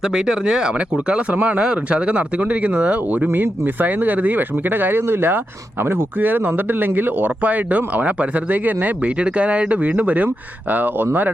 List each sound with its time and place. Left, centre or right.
0.0 s speech: centre; by 11.3 s right